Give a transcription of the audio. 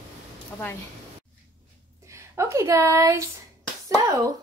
Bye-bye. Okay guys, so